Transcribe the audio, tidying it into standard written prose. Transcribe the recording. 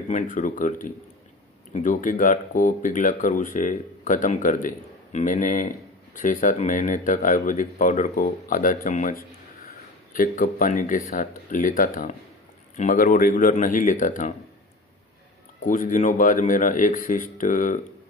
Treatment शुरू कर दी, जो कि गांठ को पिघलाकर उसे ख़त्म कर दे। मैंने 6-7 महीने तक आयुर्वेदिक पाउडर को आधा चम्मच एक कप पानी के साथ लेता था, मगर वो रेगुलर नहीं लेता था। कुछ दिनों बाद मेरा एक सिस्ट।